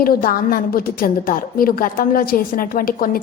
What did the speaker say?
మీరు దాన్ని అనుభూతి చెందుతారు. మీరు గతంలో చేసినటువంటి కొన్ని